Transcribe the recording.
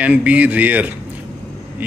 Can be rare.